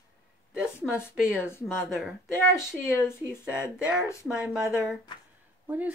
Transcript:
This must be his mother. There she is, he said. There's my mother. What is